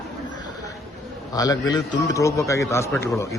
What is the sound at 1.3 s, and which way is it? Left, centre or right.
A man's voice, centre.